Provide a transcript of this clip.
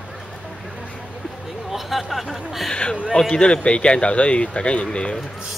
影我。我見到你避鏡頭，所以特登影你。